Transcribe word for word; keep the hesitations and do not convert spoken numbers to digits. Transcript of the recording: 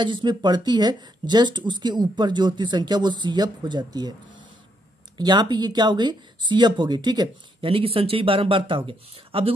जिसमें पड़ती है जस्ट उसके ऊपर जो होती है संख्या वो सी एफ हो जाती है। यहाँ पे ये क्या हो गई, सी एफ हो गई, ठीक है, यानी कि संचयी बारंबारता हो गया। अब देखो।